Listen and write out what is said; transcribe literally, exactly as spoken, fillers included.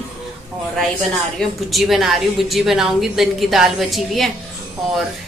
और राई बना रही हूँ, भुज्जी बना रही हूँ। भुज्जी बनाऊंगी, दिन की दाल बची हुई है और।